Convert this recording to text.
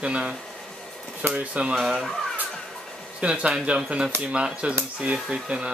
Gonna show you some, just gonna try and jump in a few matches and see if we can